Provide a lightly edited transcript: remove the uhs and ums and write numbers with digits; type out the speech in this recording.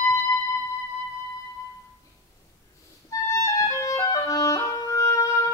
(no speech)